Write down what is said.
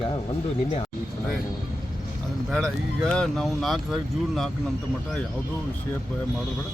ಒಂದು ನಿನ್ನೆ ಈ ಚುನಾವಣೆ ಅದನ್ನು ಬೇಡ. ಈಗ ನಾವು 4 ತಾರೀಕು, ಜೂನ್ 4 ನಂತರ ಮಟ್ಟ ಯಾವುದೂ ವಿಷಯ ಮಾಡೋದು ಬೇಡ.